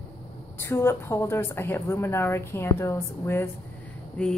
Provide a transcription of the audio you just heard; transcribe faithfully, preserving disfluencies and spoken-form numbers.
Tulip holders. I have Luminara candles with the